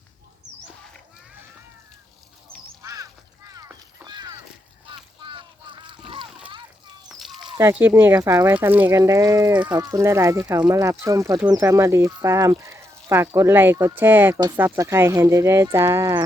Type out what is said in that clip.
จ้าคลิปนี้ก็ฝากไว้ทำนี้กันเด้อขอบคุณหลายๆที่เขามารับชมพอทุนแฟมิลี่ฟาร์มฝากกดไลค์กดแชร์กด subscribe ให้ได้จ้า